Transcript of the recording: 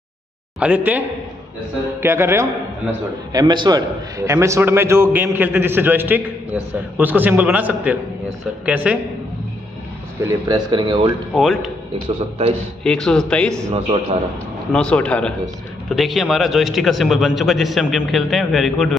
Aditya, Yes sir. क्या कर रहे हो? MS Word. MS Word. MS Word में जो गेम खेलते हैं जिससे joystick, yes sir. उसको सिंबल बना सकते हो? Yes sir. कैसे? उसके लिए प्रेस करेंगे ओल्ट ऑल्ट 127 127 918। 918। Yes sir. तो देखिए हमारा जॉयस्टिक का सिंबल बन चुका है जिससे हम गेम खेलते हैं। Very good.